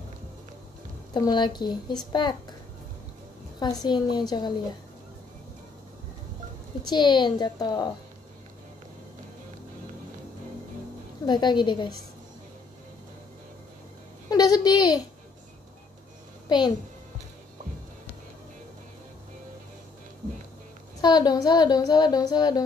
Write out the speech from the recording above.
Ketemu lagi. He's back. Kasih ini aja kali ya. Licin, jatuh. Balik lagi deh guys. Udah sedih. Paint. Salah dong, salah dong, salah dong, salah dong.